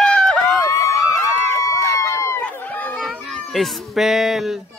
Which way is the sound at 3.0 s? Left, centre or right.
Centre.